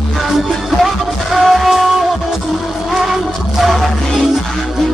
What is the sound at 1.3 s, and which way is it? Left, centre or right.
Music, centre.